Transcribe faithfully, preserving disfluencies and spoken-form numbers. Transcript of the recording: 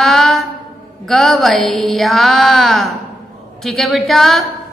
गवैया। ठीक है बेटा।